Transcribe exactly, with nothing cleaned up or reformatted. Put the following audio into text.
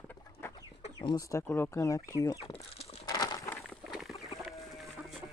Vamos estar colocando aqui, ó.